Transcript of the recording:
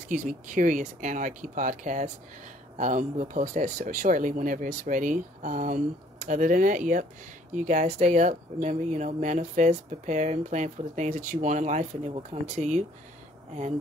Excuse me, Curious Anarchy Podcast. We'll post that shortly whenever it's ready. Other than that, yep, you guys stay up. Remember, you know, manifest, prepare, and plan for the things that you want in life, and it will come to you. And